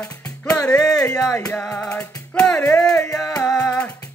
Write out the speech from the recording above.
Clareia, ai, ai, clareia.